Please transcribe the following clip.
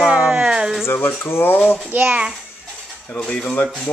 Does it look cool? Yeah. It'll even look more.